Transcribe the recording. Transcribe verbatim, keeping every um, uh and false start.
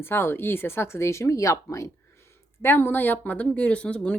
Sağlığı iyiyse saksı değişimi yapmayın. Ben buna yapmadım. Görüyorsunuz bunu.